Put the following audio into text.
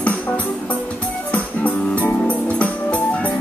(no speech)